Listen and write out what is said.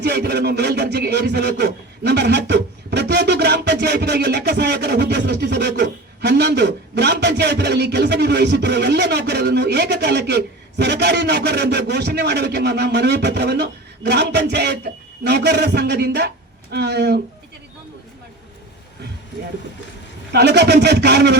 ಪಂಚಾಯತ್ಗಳನ್ನು ಮೇಲ್ದರ್ಜೆಗೆ ಏರಿಸಬೇಕು. Number 10, ಪ್ರತಿಯೊಂದು ಗ್ರಾಮ ಪಂಚಾಯತ್ಗಳಿಗೆ ಲೆಕ್ಕ ಸಹಾಯಕರ ಹುದ್ದೆ ಸೃಷ್ಟಿಸಬೇಕು. 11, ಗ್ರಾಮ ಪಂಚಾಯತ್ಗಳಲ್ಲಿ ಕೆಲಸ ನಿರ್ವಹಿಸುತ್ತಿರುವ ಎಲ್ಲ ನೌಕರರನ್ನು ಏಕಕಾಲಕ್ಕೆ ಸರ್ಕಾರಿ ನೌಕರರೆಂದು ಘೋಷಣೆ ಮಾಡಬೇಕೆಂಬ ಮನವಿ ಪತ್ರವನ್ನು ಗ್ರಾಮ ಪಂಚಾಯತ್ ನೌಕರರ ಸಂಘದಿಂದ ಯಾರು ಕೊಟ್ಟರು? ತಾಲೂಕಾ ಪಂಚಾಯತ್ ಕಾರ್ಯನಿರ್ವಾಹಕ.